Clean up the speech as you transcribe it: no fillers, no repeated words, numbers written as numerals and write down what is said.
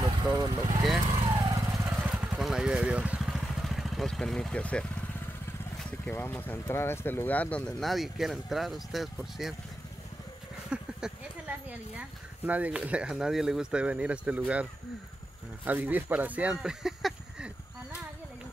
Todo lo que con la ayuda de Dios nos permite hacer. Así que vamos a entrar a este lugar donde nadie quiere entrar, ustedes, por cierto. Esa es la realidad. A nadie le gusta venir a este lugar a vivir para siempre. A nadie le gusta.